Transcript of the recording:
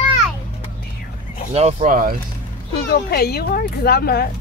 No fries. Who's going to pay? You are? Because I'm not.